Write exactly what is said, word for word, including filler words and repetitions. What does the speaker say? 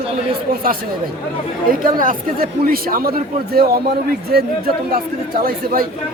কোনো রেসপন্স আসে নাই ভাই। এই কারণে আজকে যে পুলিশ আমাদের উপর যে অমানবিক যে নির্যাতনটা আজকে যে চালাইছে ভাই।